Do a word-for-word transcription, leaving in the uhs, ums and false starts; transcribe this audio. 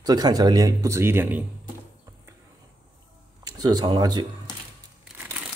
这看起来连不止一点零。这长拉锯。